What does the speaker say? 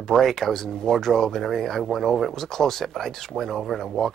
Break, I was in wardrobe and everything. I went over. It was a close set, but I just went over and I walked.